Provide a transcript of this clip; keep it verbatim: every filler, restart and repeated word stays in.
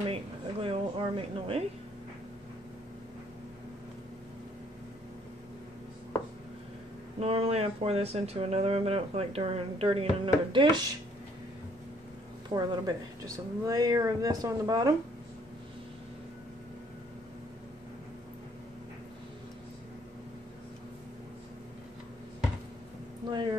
Ugly old arm in the way. Normally I pour this into another one, but I don't feel like dirtying another dish. Pour a little bit, just a layer of this on the bottom. Layer.